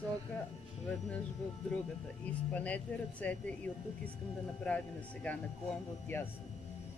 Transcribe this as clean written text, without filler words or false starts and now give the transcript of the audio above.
Посока, веднъж в другата. Изпънете ръцете и от тук искам да направим сега наклон в дясно.